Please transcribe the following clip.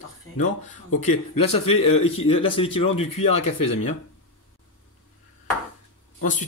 Parfait. Non? Ok, là ça fait là c'est l'équivalent d'une cuillère à café, les amis, hein. Ensuite,